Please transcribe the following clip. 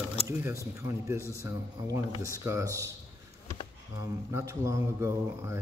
I do have some county business I want to discuss. Not too long ago, I